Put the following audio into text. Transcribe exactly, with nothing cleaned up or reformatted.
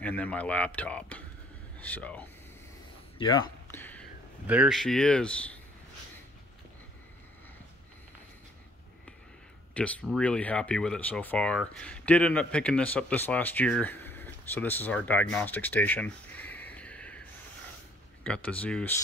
And then my laptop. So yeah, there she is. Just really happy with it so far. Did end up picking this up this last year. So this is our diagnostic station. Got the Zeus.